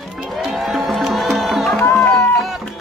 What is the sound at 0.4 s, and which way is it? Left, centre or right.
Crowd, centre.